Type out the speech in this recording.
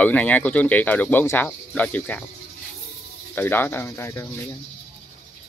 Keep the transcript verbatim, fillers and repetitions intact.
Này nha cô chú anh chị, được bốn sáu đo chiều cao. Từ đó tới tới.